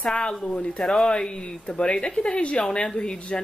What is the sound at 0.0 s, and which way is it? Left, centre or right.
A woman's voice, left.